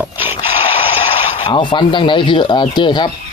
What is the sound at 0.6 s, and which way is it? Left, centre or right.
Speech, left.